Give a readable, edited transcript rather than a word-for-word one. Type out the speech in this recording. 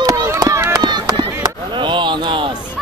О, нас!